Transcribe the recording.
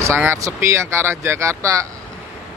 Sangat sepi yang ke arah Jakarta.